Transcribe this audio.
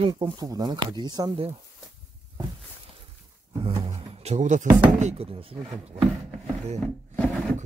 수중 펌프보다는 가격이 싼데요. 저거보다 더 싼 게 있거든요, 수중 펌프가. 근데.